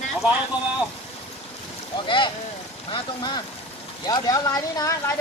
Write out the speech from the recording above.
เบาๆเบาๆ โอเค มาตรงมา เดี๋ยวลายนี้นะลาย